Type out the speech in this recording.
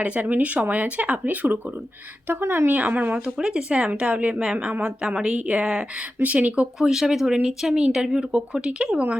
4.5 minute সময় আছে, আপনি শুরু করুন। তখন আমি আমার মতো করে যে স্যার, আমি তাহলে ম্যাম আমার এই শ্রেণীকক্ষ হিসাবে ধরে নিচ্ছি আমি ইন্টারভিউর কক্ষটিকে এবং।